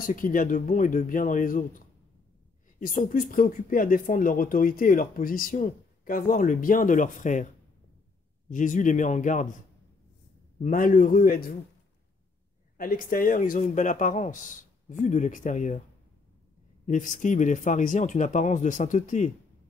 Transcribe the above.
Ce qu'il y a de bon et de bien dans les autres. Ils sont plus préoccupés à défendre leur autorité et leur position qu'à voir le bien de leurs frères. Jésus les met en garde. Malheureux êtes-vous. À l'extérieur, ils ont une belle apparence, vue de l'extérieur. Les scribes et les pharisiens ont une apparence de sainteté.